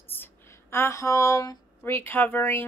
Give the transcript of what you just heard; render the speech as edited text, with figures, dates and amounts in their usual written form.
At home, recovering.